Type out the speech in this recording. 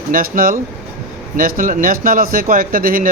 National national national আছে কয়েকটা দেখি।